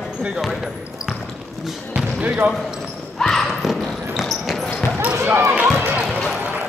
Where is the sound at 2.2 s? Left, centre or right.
Right.